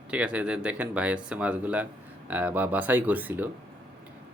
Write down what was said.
ঠিক আছে, যে দেখেন ভাই হচ্ছে মাছগুলা বা বাছাই করছিল।